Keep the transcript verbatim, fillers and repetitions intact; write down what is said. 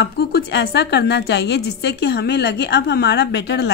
आपको कुछ ऐसा करना चाहिए जिससे कि हमें लगे अब हमारा बेटर।